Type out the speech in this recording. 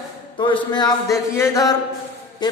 तो इसमें आप देखिए इधर।